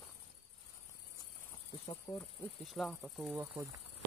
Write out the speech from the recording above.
És akkor itt is láthatóak, hogy